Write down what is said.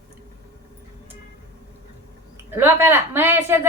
लोकाला माझ्या.